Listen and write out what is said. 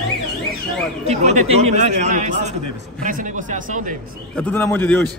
Que foi determinante para essa negociação, Deyverson? Tá tudo na mão de Deus.